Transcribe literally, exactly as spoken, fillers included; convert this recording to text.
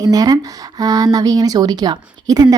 നേരം നവി ഇങ്ങനെ ചോദിക്കുക, ഇതെന്താ?